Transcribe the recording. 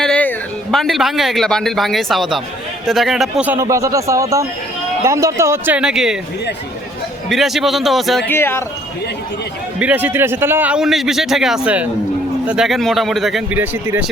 Bundle ভাঙ্গা, এগুলা bundle ভাঙ্গাই চাওয়া দাম। তো দেখেন এটা 95,000 টাকা চাওয়া দাম। দাম দর তো হচ্ছে নাকি? 82 পর্যন্ত হচ্ছে কি? আর 82 83, তাহলে 19-20 ঠেকে আছে। তো দেখেন মোটামুটি দেখেন 82 83।